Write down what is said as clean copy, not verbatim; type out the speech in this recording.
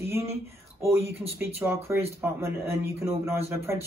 Uni, or you can speak to our careers department and you can organise an apprenticeship.